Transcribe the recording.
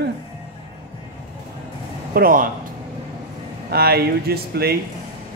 Pronto. Aí o display.